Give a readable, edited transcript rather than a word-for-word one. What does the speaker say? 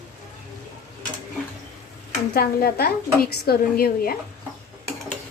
आणि चांगलं आता मिक्स करून घेऊया.